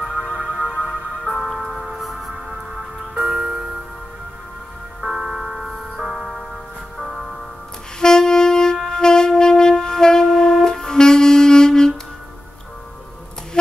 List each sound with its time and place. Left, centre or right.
0.1 s music: right
0.8 s music: centre
5.0 s music: centre
8.0 s saxophone: centre
8.7 s wind instrument: centre